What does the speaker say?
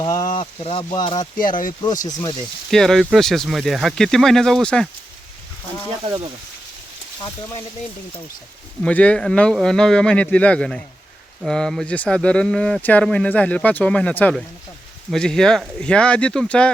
10, 11, 12, 13वी प्रोसेसमध्ये. 13वी प्रोसेसमध्ये. हा किती महिन्याचा ऊस आहे? आणि एखादा बघा. 8व्या महिन्यात एंडिंगचा ऊस आहे. म्हणजे नवव्या महिन्यातली लागण आहे. म्हणजे साधारण 4 महिने झाले, पाचवा महिना चालू आहे. म्हणजे ह्या आधी तुमचा.